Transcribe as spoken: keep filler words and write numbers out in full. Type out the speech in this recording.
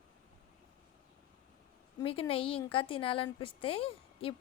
మీకు నెయ్యి ఇంకా తినాలనిపిస్తే.